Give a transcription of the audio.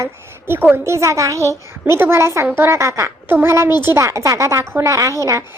ती कोणती जागा आहे? मी तुम्हाला सांगतो ना काका, तुम्हाला मी जी जागा दाखवणार आहे ना.